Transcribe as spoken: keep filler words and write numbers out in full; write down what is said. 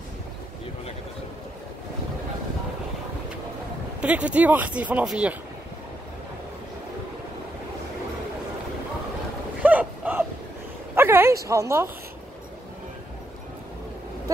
Hier gewoon lekker tussen. Drie kwartier wachten hier vanaf hier. Oké, is handig.